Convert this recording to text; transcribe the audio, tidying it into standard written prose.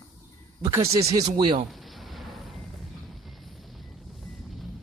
Because it's his will.